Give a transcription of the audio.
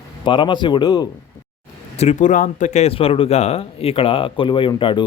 పరమశివుడు త్రిపురాంతకేశ్వరుడుగా ఇక్కడ కొలువై ఉంటాడు.